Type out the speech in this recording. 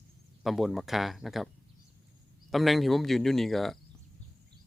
ตำบลมะคานะครับ ตำแหน่งที่ผมยืนอยู่นี่ก็